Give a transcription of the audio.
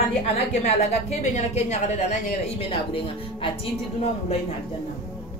Andi a na geme a laga kebe ɲaana ke ɲaxare da, a na ɲaxare i me na burenŋa. A ti nti duna mula i na aljanna.